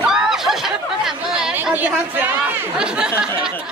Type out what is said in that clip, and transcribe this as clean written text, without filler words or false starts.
Cảm ơn.